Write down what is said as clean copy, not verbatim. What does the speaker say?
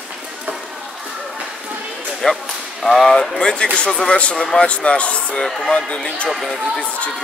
Yep. Ми тільки що завершили матч наш з командою Лінчопіна.